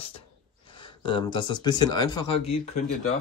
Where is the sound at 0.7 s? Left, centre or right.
Centre.